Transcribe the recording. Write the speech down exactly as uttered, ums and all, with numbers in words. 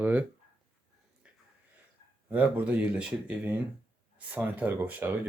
Və burada yerləşir evin sanitar qovşağı.